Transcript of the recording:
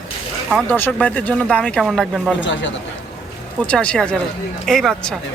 আমার দর্শক ভাইদের জন্য দামই কেমন রাখবেন বলেন? 85,000 টাকা। 85,000 এই বাচ্চা।